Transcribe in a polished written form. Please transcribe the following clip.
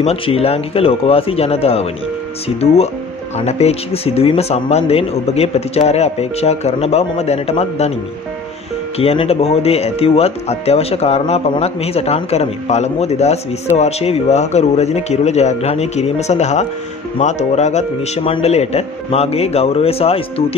ශ්‍රී ලාංකික ලෝකවාසී ජනතාවනි, සිදු වූ අනපේක්ෂිත සිදුවීම සම්බන්ධයෙන් ඔබගේ ප්‍රතිචාරය අපේක්ෂා කරන බව මම දැනටමත් දනිමි. කියන්නට බොහෝ දේ ඇති වුවත් අත්‍යවශ්‍ය කාරණා පමණක් මෙහි සටහන් කරමි. පළමුව 2020 වර්ෂයේ විවාහක රූ රැජින කිරුළ ජයග්‍රහණය කිරීම සඳහා මා තෝරාගත් විනිශ්චය මණ්ඩලයට මාගේ ගෞරවය සහ ස්තුතිය.